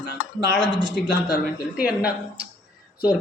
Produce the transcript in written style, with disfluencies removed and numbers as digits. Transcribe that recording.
நாலஞ்சு டிஸ்ட்ரிக்ட்லாம் தருவேன்னு சொல்லிட்டு என்ன. ஸோ ஒரு